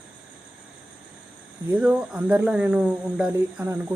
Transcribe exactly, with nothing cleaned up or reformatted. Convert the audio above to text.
ఏదో అందరిలా నేను ఉండాలి అని అనుకు.